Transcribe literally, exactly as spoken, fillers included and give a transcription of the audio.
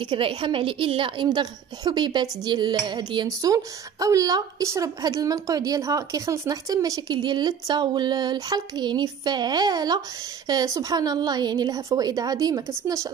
ديك الرائحة، ما عليه الا يمضغ حبيبات ديال هاد اليانسون أو لا يشرب هاد المنقوع ديالها، كيخلصنا حتى المشاكل ديال اللثة والحلق، يعني فعاله آه سبحان الله، يعني لها فوائد عظيمة. كنتمنى.